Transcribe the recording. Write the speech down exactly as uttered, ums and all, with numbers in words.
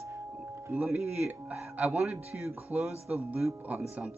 Let me, I wanted to close the loop on something.